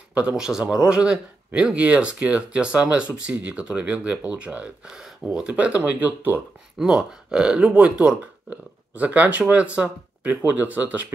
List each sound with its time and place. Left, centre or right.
0.1 s speech: centre
6.8 s speech: centre